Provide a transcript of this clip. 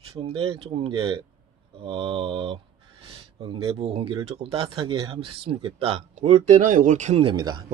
추운데 조금 이제 내부 공기를 조금 따뜻하게 하면서 했으면 좋겠다. 그럴 때는 요걸 켜면 됩니다.